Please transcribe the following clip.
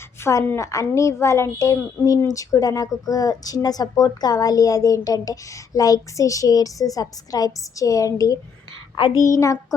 Fun అన్నీ ఇవ్వాలంటే మీ నుంచి కూడా నాకు ఒక చిన్న సపోర్ట్ కావాలి. అదేంటంటే likes, shares, subscribes చేయండి. అది నాకు.